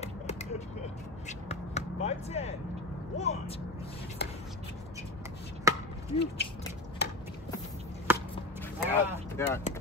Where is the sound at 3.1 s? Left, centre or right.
Left.